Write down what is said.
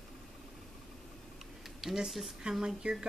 And this is kind of like your